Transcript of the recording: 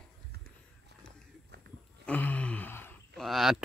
Aduh.